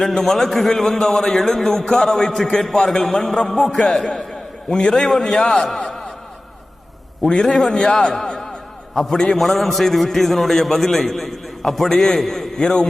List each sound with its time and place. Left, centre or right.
0.1 s a man's voice: centre
4.7 s a man's voice: left
5.6 s speech: centre
7.4 s a man's voice: centre
7.7 s a man's voice: left
9.0 s a man's voice: centre
9.4 s a man's voice: centre
11.9 s a man's voice: centre
12.5 s a man's voice: left